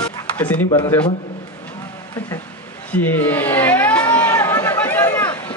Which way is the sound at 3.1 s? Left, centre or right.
Centre.